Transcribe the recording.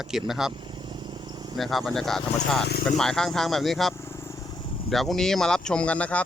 กิจนะครับ เนี่ยครับบรรยากาศธรรมชาติเป็นหมายข้างทางแบบนี้ครับ เดี๋ยวพรุ่งนี้มารับชมกันนะครับ